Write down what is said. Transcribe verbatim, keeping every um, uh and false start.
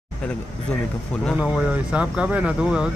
Zoom کن full. تو نہ وہ حساب کا بھی نہ تو۔